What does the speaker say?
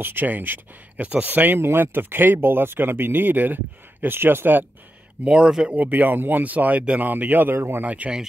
Changed. It's the same length of cable that's going to be needed. It's just that more of it will be on one side than on the other when I change.